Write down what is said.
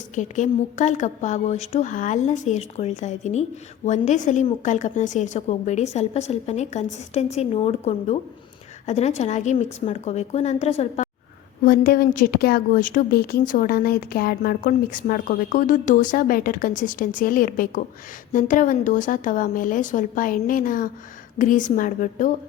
ಬಿಸ್ಕೆಟ್ಗೆ 3/4 cup ಆಗುವಷ್ಟು ಹಾಲನ್ನ ಸೇರಿಸ್ಕೊಳ್ತಾ ಇದ್ದೀನಿ. ಒಂದೇ ಸಲ 3/4 ಕಪ್ನ ಸೇರ್ಸೋಕೆ ಹೋಗಬೇಡಿ, ಸ್ವಲ್ಪ ಸ್ವಲ್ಪನೇ ಕನ್ಸಿಸ್ಟೆನ್ಸಿ ನೋಡಿಕೊಂಡು ಅದನ್ನು ಚೆನ್ನಾಗಿ ಮಿಕ್ಸ್ ಮಾಡ್ಕೋಬೇಕು. ನಂತರ ಸ್ವಲ್ಪ ಒಂದೇ ಒಂದು ಚಿಟಿಕೆ ಆಗುವಷ್ಟು ಬೇಕಿಂಗ್ ಸೋಡಾನ ಇದಕ್ಕೆ ಆ್ಯಡ್ ಮಾಡ್ಕೊಂಡು ಮಿಕ್ಸ್ ಮಾಡ್ಕೋಬೇಕು. ಇದು ದೋಸೆ ಬ್ಯಾಟರ್ ಕನ್ಸಿಸ್ಟೆನ್ಸಿಯಲ್ಲಿ ಇರಬೇಕು. ನಂತರ ಒಂದು ದೋಸೆ ತವಾ ಮೇಲೆ ಸ್ವಲ್ಪ ಎಣ್ಣೆನ ಗ್ರೀಸ್ ಮಾಡಿಬಿಟ್ಟು.